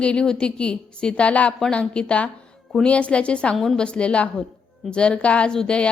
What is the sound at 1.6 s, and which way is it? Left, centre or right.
A woman's voice, centre.